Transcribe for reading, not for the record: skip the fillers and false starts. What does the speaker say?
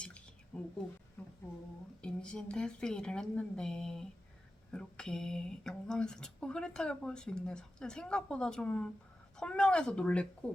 오고 그리고 임신 테스트기를 했는데 이렇게 영상에서 조금 흐릿하게 보일 수 있는데 사실 생각보다 좀 선명해서 놀랬고.